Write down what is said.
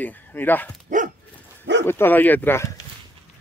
Mirad, puestas de ahí atrás.